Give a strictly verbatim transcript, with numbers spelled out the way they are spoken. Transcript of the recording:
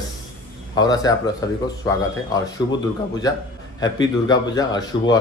हावड़ा से आप लोग सभी को स्वागत है और शुभ दुर्गा पूजा, हैप्पी दुर्गा पूजा और शुभ।